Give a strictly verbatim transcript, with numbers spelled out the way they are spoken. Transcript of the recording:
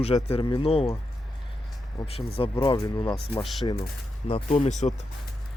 Дуже терміново. В общем, забрав він у нас машину. Натомість от.